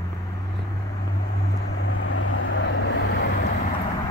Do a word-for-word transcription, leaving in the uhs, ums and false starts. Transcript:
(no speech)